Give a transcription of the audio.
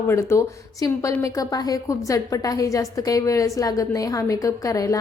आवडतो. Simple makeup आहे, खूप झटपट आहे, जास्त काही वेळच लागत नाही हा मेकअप करायला.